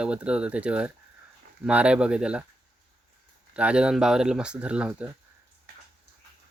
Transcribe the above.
वतरत होता त्याच्यावर माराय बघा त्याला. राजादान बावऱ्याला मस्त धरलं होतं.